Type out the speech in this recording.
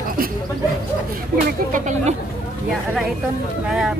Ya, ara iton,